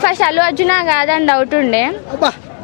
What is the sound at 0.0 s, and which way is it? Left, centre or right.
A woman's voice, centre.